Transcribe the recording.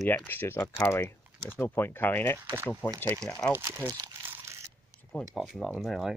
The extras I carry. There's no point carrying it. There's no point taking it out because there's no point apart from that one there. I